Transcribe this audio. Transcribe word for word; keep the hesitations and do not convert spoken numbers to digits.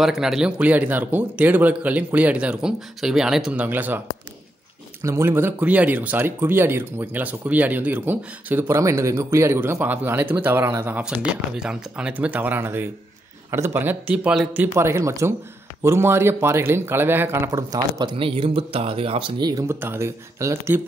கண்ணாடியிலையும் குழியாடி தான் இருக்கும், தேடு விளக்குகள்லையும் குழியாடி தான் இருக்கும். ஸோ இவை அனைத்தும் தாங்களா. ஸோ இந்த மூலியம் பார்த்தீங்கன்னா குவியாடி இருக்கும், சாரி குவியாடி இருக்கும் ஓகேங்களா. ஸோ குவியாடி வந்து இருக்கும். ஸோ இது புறமே என்னது இங்கே குழியாடி கொடுங்க. அப்போ அனைத்துமே தவறானது தான். ஆப்ஷன் பி அவை அனைத்துமே தவறானது. அடுத்து பாருங்கள், தீப்பாறை தீப்பாறைகள் மற்றும் உருமாறிய பாறைகளின் கலவையாக காணப்படும் தாது பார்த்தீங்கன்னா இரும்பு தாது. ஆப்ஷன் ஏ இரும்பு தாது. நல்லா தீ.